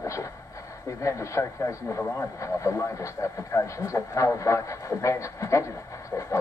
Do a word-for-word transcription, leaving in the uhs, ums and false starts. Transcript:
The event is showcasing a variety of the latest applications empowered by advanced digital technology.